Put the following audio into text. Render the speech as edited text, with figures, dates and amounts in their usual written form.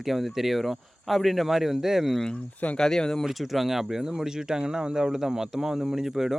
வந்து தெரிய வரும் அப்படின்ற மாதிரி வந்து ஸோ கதையை வந்து முடிச்சு விட்ருவாங்க. அப்படி வந்து முடிச்சு விட்டாங்கன்னா வந்து அவ்வளோதான், மொத்தமாக வந்து முடிஞ்சு போயிடும்.